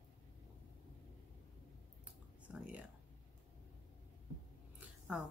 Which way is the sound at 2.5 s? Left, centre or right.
Centre.